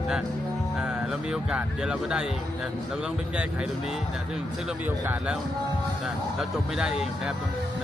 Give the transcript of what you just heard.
นะ เรามีโอกาสเดี๋ยวเราก็ได้เองนะเราต้องไปแก้ไขตรงนี้นะซึ่งเรามีโอกาสแล้ว นะเราจบไม่ได้เองนะครับ